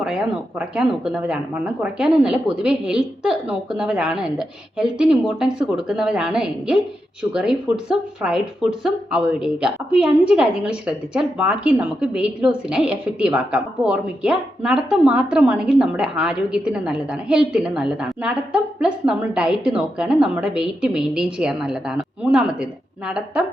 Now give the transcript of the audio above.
കുറയ്ക്കാൻ നോക്കുന്നവരാണ്, വണ്ണം കുറയ്ക്കാനെന്നല്ല, പൊതുവെ ഹെൽത്ത് നോക്കുന്നവരാണ്, ഹെൽത്തിന് ഇമ്പോർട്ടൻസ് കൊടുക്കുന്നവരാണ് എങ്കിൽ ഷുഗറി ഫുഡ്സും ഫ്രൈഡ് ഫുഡ്സും അവോയ്ഡ് ചെയ്യുക. അപ്പോൾ ഈ 5 കാര്യങ്ങൾ ശ്രദ്ധിച്ചാൽ ബാക്കി നമുക്ക് വെയിറ്റ് ലോസിനായി എഫക്റ്റീവ് ആക്കാം. അപ്പോൾ ഓർമ്മിക്കുക, നടത്തം മാത്രമാണെങ്കിൽ നമ്മുടെ ആരോഗ്യത്തിന് നല്ലതാണ്, ഹെൽത്തിന് നല്ലതാണ്. നടത്തം പ്ലസ് നമ്മൾ ഡയറ്റ് നോക്കുകയാണ് നമ്മുടെ വെയിറ്റ് മെയിൻറ്റെയിൻ ചെയ്യാൻ നല്ലതാണ്. മൂന്നാമത്തേത്, നടത്തം.